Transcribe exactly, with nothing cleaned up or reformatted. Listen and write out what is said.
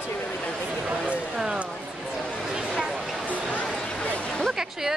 Oh. Look, actually,